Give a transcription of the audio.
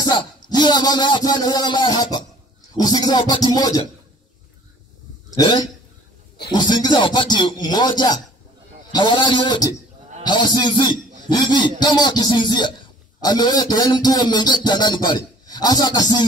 Sasa yule mama hapa na yule mama hapa, usingizi hawapati mmoja, eh? Usingizi hawapati mmoja, hawalali wote, hawasinzii. Hivi kama wakisinzia, ameweka yani mtu ameingia kitandani pale, sasa akasinzia.